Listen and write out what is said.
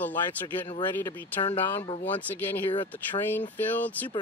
The lights are getting ready to be turned on. We're once again here at the Trainfield. Super